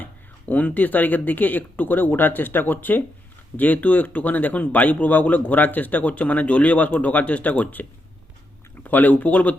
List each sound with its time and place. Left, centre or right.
0.0 s speech: left